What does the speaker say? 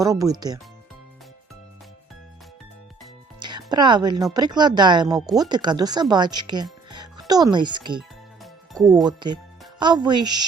Робити? Правильно, прикладаємо котика до собачки. Хто низький? Котик. А вищий?